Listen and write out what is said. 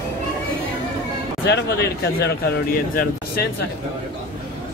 Zero vuol dire che ha zero calorie, zero senza.